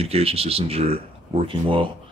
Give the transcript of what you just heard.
Communication systems are working well.